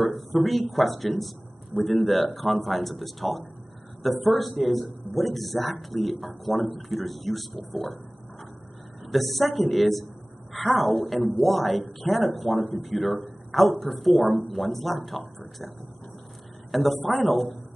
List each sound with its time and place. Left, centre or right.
0.0 s speech: centre
9.0 s speech: centre
16.7 s speech: centre